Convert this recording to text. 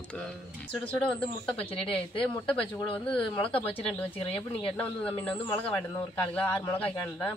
சுட சுட வந்து முட்டை பச்சி ரெடி ஆகிட்டு, முட்டை பச்சி கூட வந்து மிளகா பச்சி ரெண்டு வச்சுக்கிறேன். எப்படி கேட்டால் வந்து நம்ம வந்து மிளகா வாங்கிட்டு வந்தோம், ஒரு 1/4 கிலோ 6 மிளகாய் வாங்கிட்டு.